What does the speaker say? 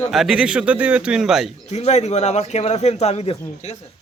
আর direct শুদ্ধ দিবে তুইন ভাই। তুই ভাই দিব না, আমার ক্যামেরা ফ্রেম তো আমি দেখমু। ঠিক আছে।